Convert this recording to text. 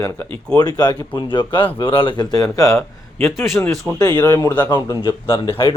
కనుక ఈ కోడి కాకి పుంజు యొక్క వివరాలకు వెళ్తే కనుక ఎత్తు విషయం తీసుకుంటే 23 దాకా ఉంటుంది చెప్తున్నారండి. హైట్.